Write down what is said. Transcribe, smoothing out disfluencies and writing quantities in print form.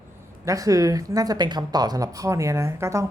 นั่นคือน่าจะเป็นคำตอบสำหรับข้อนี้นะ ก็ต้อง